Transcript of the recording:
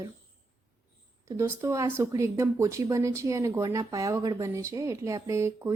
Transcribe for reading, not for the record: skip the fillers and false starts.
તો દોસ્તો, આ સુખડી એકદમ પોચી બને છે અને ગોળના પાયા વગર બને છે, એટલે આપણે કોઈ